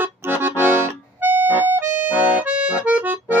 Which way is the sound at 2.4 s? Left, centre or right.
Centre.